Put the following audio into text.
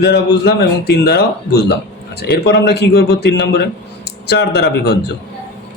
দ্বারা বুঝলাম এবং 3 দ্বারাও বুঝলাম। আচ্ছা, এরপর আমরা কি করব? 3 নম্বরে 4 দ্বারা বিভাজ্য।